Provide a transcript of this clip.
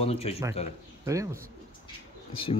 Onun çocukları. Görüyor musun? Şimdi.